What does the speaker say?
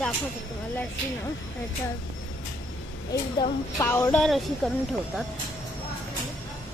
दाखवतो तुम्हाला अशी ना, ह्याच्यात एकदम पावडर अशी करून ठेवतात.